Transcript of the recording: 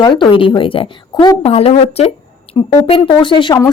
জল তৈরি হয়ে যায়। খুব ভালো হচ্ছে। ওপেন পোর্সের সমস্যা।